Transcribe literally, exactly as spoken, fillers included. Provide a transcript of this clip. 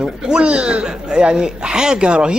كل يعني حاجة رهيبة.